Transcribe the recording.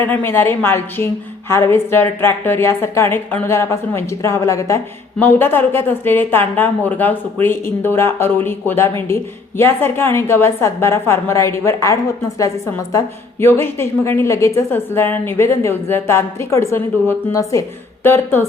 मिळणारे mulching, harvester, tractor यासारख्या अनेक अनुदानापासून वंचित राहावं लागत आहे. मौदा तालुक्यात असलेले तांडा, मोरगाव, सुकळी, इंदोरा, अरोली, कोदामेंढी यासारख्या अनेक गावात सातबारा फार्मर आयडीवर ॲड होत नसल्याचे समजतात. योगेश देशमुख यांनी लगेचच तहसीलदारांना निवेदन देऊन जर तांत्रिक अडचणी दूर होत नसेल तर.